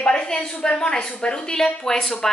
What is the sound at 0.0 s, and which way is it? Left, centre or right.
A woman's voice, left.